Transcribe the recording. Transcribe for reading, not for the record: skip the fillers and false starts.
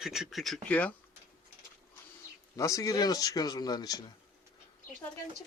Küçük küçük ya. Nasıl giriyorsunuz çıkıyorsunuz bunların içine? Kuşlar gelin çık.